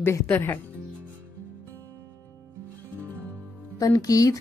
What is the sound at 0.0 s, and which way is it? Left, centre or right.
Speech, left.